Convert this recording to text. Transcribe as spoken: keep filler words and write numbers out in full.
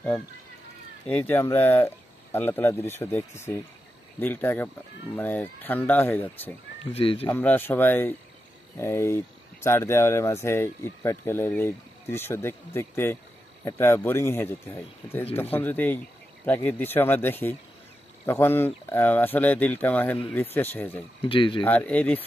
এই যে আমরা আল্লাহ তাআলার দৃশ্য দেখতেছি, দিলটা মানে ঠান্ডা হয়ে যাচ্ছে। জি জি। আমরা সবাই এই চার দেওয়ালের মাঝে ইট পাটকেলের এই দৃশ্য দেখতে দেখতে একটা বোরিং হয়ে যেতে হয়, কিন্তু তখন যদি এই প্রাকৃতিক দৃশ্য আমরা দেখি তখন আসলে দিলটা মানে রিফ্রেশ হয়ে যায়। জি জি। আর এই।